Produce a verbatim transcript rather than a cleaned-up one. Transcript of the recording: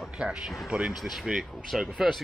Of cash you can put into this vehicle. So the first thing